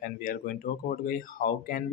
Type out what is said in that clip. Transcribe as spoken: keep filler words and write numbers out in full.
And we are going to talk about guys how can